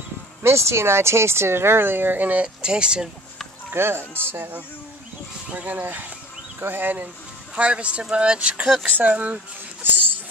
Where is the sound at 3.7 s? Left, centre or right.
Right.